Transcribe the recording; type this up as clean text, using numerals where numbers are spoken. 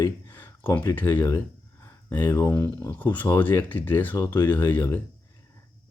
Complete হয়ে যাবে এবং খুব সহজে একটি ড্রেসও তৈরি হয়ে যাবে।